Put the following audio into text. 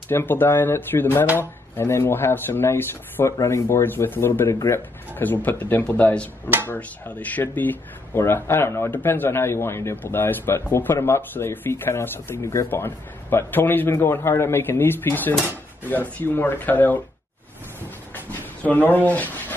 Dimple dyeing it through the metal, and then we'll have some nice foot running boards with a little bit of grip, because we'll put the dimple dies reverse how they should be, or I don't know, it depends on how you want your dimple dies, but we'll put them up so that your feet kind of have something to grip on. But Tony's been going hard at making these pieces. We got a few more to cut out. So a normal